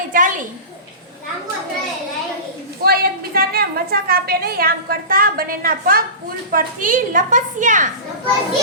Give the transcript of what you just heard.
ચાલી. કોઈ એકબીજાને મજાક આપે નહીં. આમ કરતા બંનેના પગ પુલ પરથી લપસ્યા.